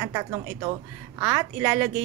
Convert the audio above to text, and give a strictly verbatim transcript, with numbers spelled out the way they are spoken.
Ang tatlong ito at ilalagay.